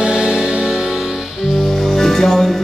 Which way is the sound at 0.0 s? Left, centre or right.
Right.